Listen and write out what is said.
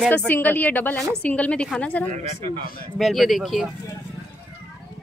इसका सिंगल ये डबल है ना, सिंगल में दिखाना जरा। ये देखिए।